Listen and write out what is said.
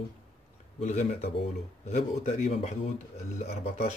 والغمق تبعوله، غمقه تقريبا بحدود ال 14.